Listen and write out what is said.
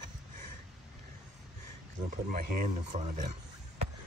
Because I'm putting my hand in front of him.